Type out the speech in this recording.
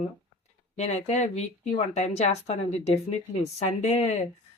నేనైతే వీక్కి one time చేస్తానండి డెఫినెట్లీ. సండే.